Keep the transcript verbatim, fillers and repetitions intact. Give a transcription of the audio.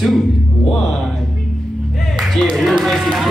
Two, one. J.